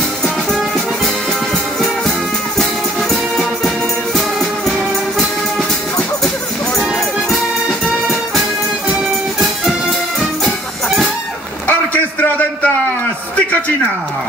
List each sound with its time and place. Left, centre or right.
0.2 s music: centre
7.8 s music: centre
11.6 s a sound: left